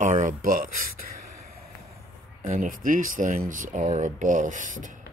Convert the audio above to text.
are a bust. And if these things are a bust,